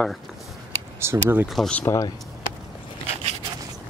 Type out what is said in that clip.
Park, so really close by.